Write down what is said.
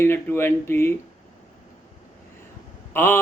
అయినటువంటి ఆ.